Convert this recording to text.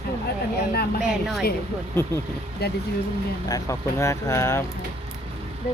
อันนี้เอาน้ำมาให้ แม่น้อยอยู่พุ่น เดี๋ยวจะไปโรงเรียน ขอบคุณมากครับ